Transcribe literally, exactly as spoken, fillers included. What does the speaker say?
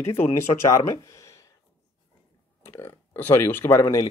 थी, तो उन्नीस सौ चार में, सॉरी उसके बारे में नहीं लिखा।